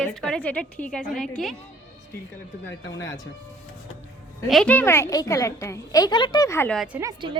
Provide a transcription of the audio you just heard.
Test করে যে এটা ঠিক আছে নাকি। স্টিল কালার তুমি আরেকটা মনে আছে। এইটাই মানে এই কালারটাই ভালো আছে না স্টিলের।